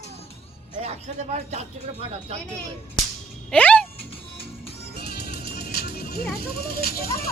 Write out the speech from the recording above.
একসাথে পারে চারটে করে ফাটা, চারটে করে। এই।